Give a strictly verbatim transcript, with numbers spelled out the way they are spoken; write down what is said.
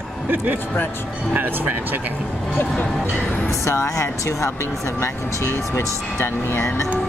It's French. Oh, it's French, okay. So I had two helpings of mac and cheese, which done me in.